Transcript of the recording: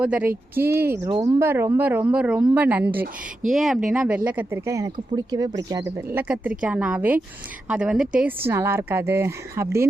சகோதரிக்கு ரொம்ப ரொம்ப ரொம்ப ரொம்ப நன்றி. ஏன் அப்படின்னா வெள்ளை கத்திரிக்காய் எனக்கு பிடிக்கவே பிடிக்காது. வெள்ளை கத்திரிக்காய்னாவே அது வந்து டேஸ்ட் நல்லா இருக்காது அப்படின்னு.